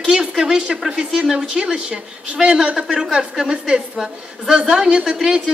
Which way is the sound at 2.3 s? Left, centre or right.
Centre.